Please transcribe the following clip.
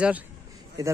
इधर।